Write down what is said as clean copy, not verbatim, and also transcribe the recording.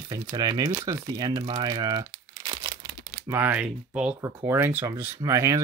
Thing today. Maybe it's because it's the end of my bulk recording, so my hands